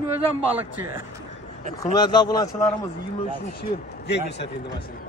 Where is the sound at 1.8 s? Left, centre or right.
Centre.